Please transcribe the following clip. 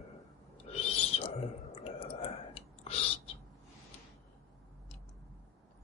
So relaxed.